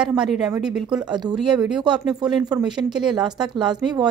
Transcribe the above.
हमारी रेमेडी बिल्कुल अधूरी है। वीडियो को आपने फुल इन्फॉर्मेशन के लिए लास्ट तक लाजमी वॉच।